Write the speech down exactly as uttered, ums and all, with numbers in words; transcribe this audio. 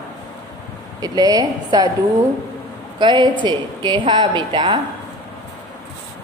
એટલે સાધુ કહે છે કે હા બેટા.